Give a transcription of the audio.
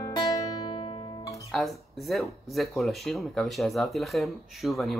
אז זהו, זה כל השיר, מקווה שעזרתי לכם. שוב אני